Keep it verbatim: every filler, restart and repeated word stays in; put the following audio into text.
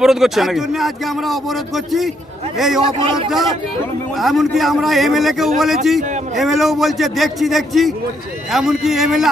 অবরোধ করছেন তার জন্য আজকে আমরা অবরোধ করছি। এই অবরোধটা এমনকি আমরা এমএলএ কেও বলেছি, এমএলএও বলছে দেখছি দেখছি, এমনকি এমএলএ।